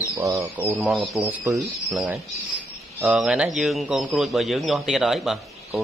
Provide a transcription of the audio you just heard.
កូនមន់កំពង់ស្ពឺហ្នឹងហើយ។ ថ្ងៃនេះយើងកូនក្រួចរបស់យើងញាស់ទៀតហើយបាទ។